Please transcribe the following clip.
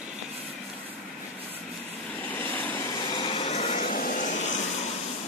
(no speech)